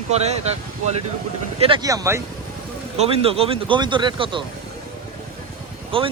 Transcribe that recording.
করে, এটা কোয়ালিটির উপর ডিপেন্ড। এটা কি আম ভাই? গোবিন্দ। গোবিন্দ, গোবিন্দর রেট কত? গোবিন্দ।